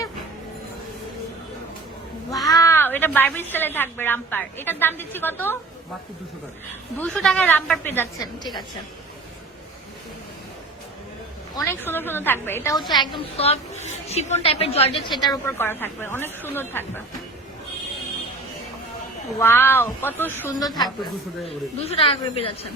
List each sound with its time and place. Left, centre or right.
2.5 s a woman's voice: centre
7.0 s a woman's voice: centre
11.5 s a woman's voice: centre
19.3 s a woman's voice: centre